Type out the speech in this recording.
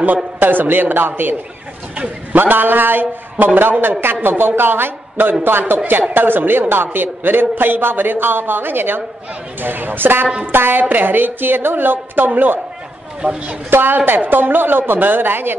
មុតទៅសំលៀងម្ដងទៀត មកដល់ហើយបំរុងនឹងកាត់បំពង់កហើយ ដោយមិនទាន់ទុកចិត្តទៅសំលៀងម្ដងទៀត វារៀងភ័យផង វារៀងអផងណាញាតិញោម។ ស្រាប់តែព្រះរាជានោះលោកផ្ទុំលក់ ទាល់តែផ្ទុំលក់លោកប្រមើដែរញាតិ។